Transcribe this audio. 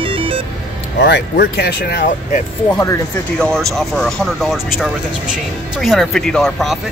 All right, we're cashing out at $450 off our $100 we start with in this machine, $350 profit.